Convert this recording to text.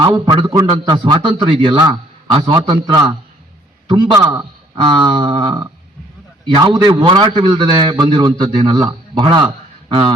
ನಾವು ಪಡೆದುಕೊಂಡಂತ ಸ್ವಾತಂತ್ರ್ಯ ಇದೆಯಲ್ಲ, ಆ ಸ್ವಾತಂತ್ರ್ಯ ತುಂಬಾ ಯಾವುದೇ ಹೋರಾಟವಿಲ್ಲದೆ ಬಂದಿರುವಂಥದ್ದೇನಲ್ಲ, ಬಹಳ.